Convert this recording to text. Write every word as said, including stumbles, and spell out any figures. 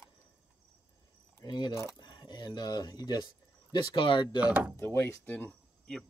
Bring it up, and uh, you just discard the, the waste in your